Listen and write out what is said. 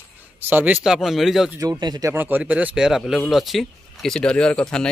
Service ତ ଆପଣ ମିଳିଯାଉଛି, ଯେଉଁଠି ନାହିଁ ସେଠି ଆପଣ କରିପାରିବେ। ସ୍ପେୟାର ଆଭେଲେବୁଲ୍ ଅଛି, କିଛି ଡରିବାର କଥା ନାହିଁ।